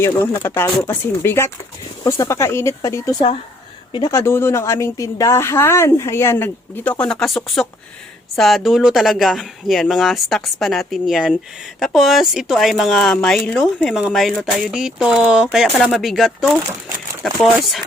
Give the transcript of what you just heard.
Yun, oh, nakatago kasi bigat. Tapos napakainit pa dito sa pinakadulo ng aming tindahan. Ayan, dito ako nakasuksok sa dulo talaga. Yan, mga stocks pa natin yan. Tapos, ito ay mga Milo. May mga Milo tayo dito. Kaya pala mabigat to. Tapos,